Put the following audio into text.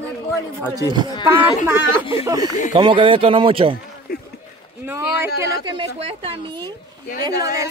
Aquí. ¿Cómo que de esto no mucho? No, es que lo que me cuesta a mí es lo del